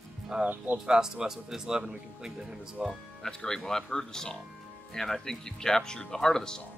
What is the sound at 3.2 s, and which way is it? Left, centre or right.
Speech, centre.